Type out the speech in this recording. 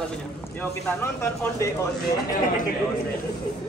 Yuk kita nonton onde onde.